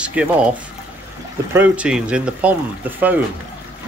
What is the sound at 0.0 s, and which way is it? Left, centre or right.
Speech, centre.